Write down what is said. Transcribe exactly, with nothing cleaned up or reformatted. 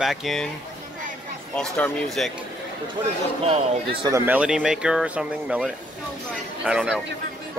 Back in All Star Music. Which, what is this called? Is the Melody Maker or something? Melody? I don't know.